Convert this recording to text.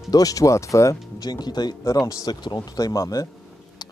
Dość łatwe, dzięki tej rączce, którą tutaj mamy.